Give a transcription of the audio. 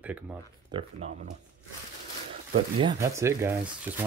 Pick them up. They're phenomenal. But yeah, that's it, guys. Just